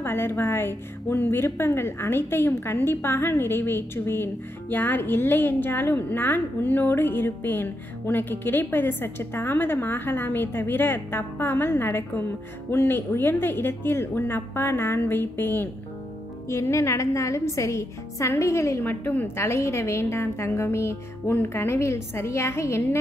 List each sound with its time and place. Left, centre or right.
0.0 s a woman's voice: left
16.4 s a woman's voice: left